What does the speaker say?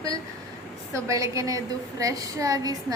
So ಬೆಳಗ್ಗೆನೇ ಎದ್ದು fresh ಆಗಿ ಸ್ನಾನ.